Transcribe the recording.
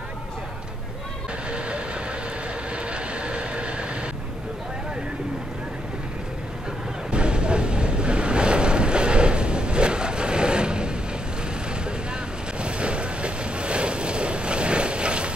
(no speech)